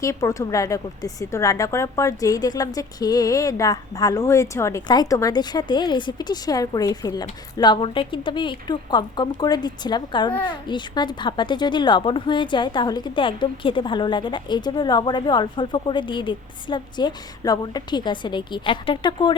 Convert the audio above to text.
প্রথম রান্না করতেছি। তো রান্না করার পর যেই দেখলাম যে খেয়ে না ভালো হয়েছে অনেক, তাই তোমাদের সাথে রেসিপিটি শেয়ার করেই ফেললাম। লবণটা কিন্তু আমি একটু কম কম করে দিচ্ছিলাম, কারণ ইলিশ মাছ ভাপাতে যদি লবণ হয়ে যায় তাহলে কিন্তু একদম খেতে ভালো লাগে না। এই জন্য লবণ আমি অল্প অল্প করে দিয়ে দেখতেছিলাম যে লবণটা ঠিক আছে নাকি। একটা একটা করে।